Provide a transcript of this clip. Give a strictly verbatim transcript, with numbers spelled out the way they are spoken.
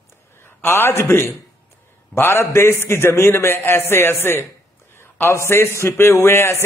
आज भी भारत देश की जमीन में ऐसे ऐसे अवशेष छिपे हुए हैं, ऐसे।